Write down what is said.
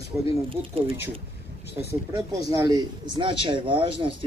Gospodinu Butkoviću što su prepoznali značaj važnosti.